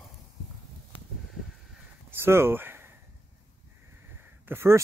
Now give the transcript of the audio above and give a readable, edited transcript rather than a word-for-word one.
So, the first